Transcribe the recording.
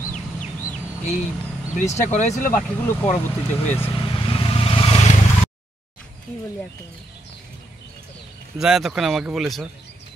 এই ব্রিজটা করা হয়েছিল, বাকিগুলো পরবর্তীতে হয়েছে। কি বলি এখন? যা এতক্ষণ আমাকে বলেছো।